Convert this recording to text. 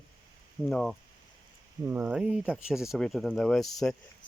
No. No i tak siedzę sobie tutaj na łezce.